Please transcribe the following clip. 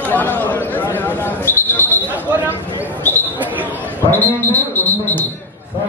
15-9.